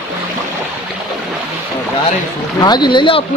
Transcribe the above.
हाँ जी, ले लो आप।